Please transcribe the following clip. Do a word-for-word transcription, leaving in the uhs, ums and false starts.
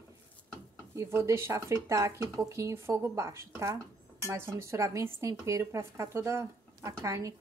E vou deixar fritar aqui um pouquinho em fogo baixo, tá? Mas vou misturar bem esse tempero pra ficar toda a carne.